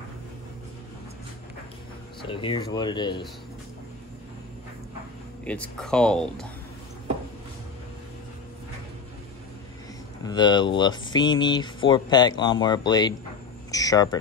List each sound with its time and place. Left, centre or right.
2.3 s speech: centre
5.4 s speech: centre
10.2 s speech: centre
13.7 s a sound: centre